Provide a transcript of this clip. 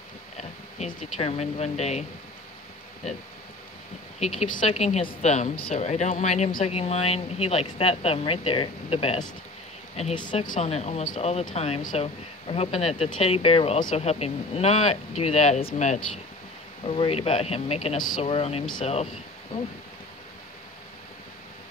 Yeah, he's determined one day that he keeps sucking his thumb, so I don't mind him sucking mine. He likes that thumb right there the best. And he sucks on it almost all the time, so we're hoping that the teddy bear will also help him not do that as much. We're worried about him making a sore on himself. Ooh.